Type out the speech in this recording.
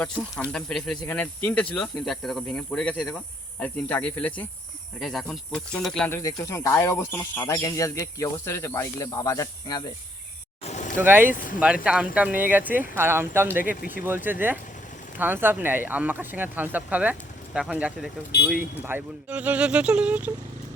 পারছো, আমটাম পেরে ফেলেছি। এখানে তিনটে ছিল, কিন্তু একটা দেখো ভেঙে পড়ে গেছে, দেখো। আর তিনটে আগেই ফেলেছি। আর গাইস, এখন প্রচণ্ড ক্লান্ত হয়েছে, দেখতে পাচ্ছ আমার গায়ের অবস্থা, আমার সাদা গেঞ্জি আজকে কি অবস্থা হয়েছে। বাড়ি গেলে বাবা যা ঠেঙাবে। তো গাইস, বাড়িতে আমটাম নিয়ে গেছি, আর আমটাম দেখে পিসি বলছে যে থামস আপ নেয়, আম্মাকার সঙ্গে থামস আপ খাবে। তো এখন যাচ্ছে, দেখতে পাচ্ছ দুই ভাই বোন। চলো চলো চলো চলো চলো।